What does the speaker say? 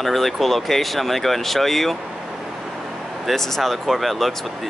A really cool location. I'm going to go ahead and show you. This is how the Corvette looks with the